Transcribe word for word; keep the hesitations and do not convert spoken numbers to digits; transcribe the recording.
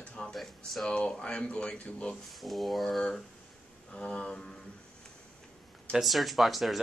Topic. So I am going to look for, um, That search box there is.